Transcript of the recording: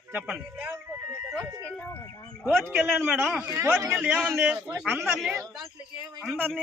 చెప్పండి. కోర్టుకి వెళ్ళాను మేడం. కోర్టుకి వెళ్ళి ఏముంది? అందరినీ.